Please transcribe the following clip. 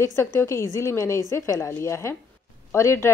देख सकते हो कि इजीली मैंने इसे फैला लिया है। और ये